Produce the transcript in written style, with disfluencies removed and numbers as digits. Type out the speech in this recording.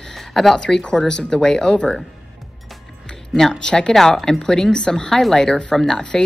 about 3/4 of the way over. Now check it out. I'm putting some highlighter from that